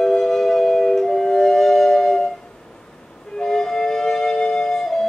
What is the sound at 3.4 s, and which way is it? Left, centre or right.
Music, centre.